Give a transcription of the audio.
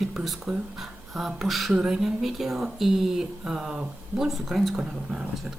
Підпискою, поширенням відео і будь з української народної розвідки.